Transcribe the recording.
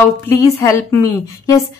Please help me. Yes.